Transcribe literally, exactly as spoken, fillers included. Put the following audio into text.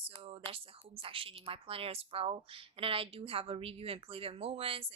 So there's a home section in my planner as well. And then I do have a review and playback moments.